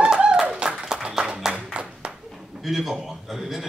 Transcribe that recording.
Handlar om hur det var. Jag vet inte.